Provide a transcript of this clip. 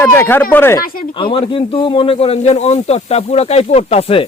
দেখার পরে আমার কিন্তু মনে করেন যে অন্তরটা পুরো কাইপে উঠতাছে।